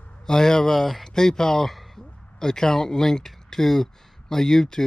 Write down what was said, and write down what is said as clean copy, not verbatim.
I have a PayPal account linked to my YouTube.